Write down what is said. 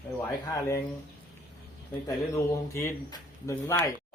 ไม่ไหวค่าแรง ในแต่ฤดูบางที1 ไร่